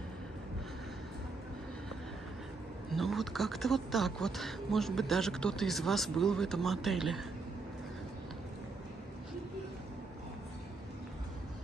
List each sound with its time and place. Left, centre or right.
2.9 s speech: centre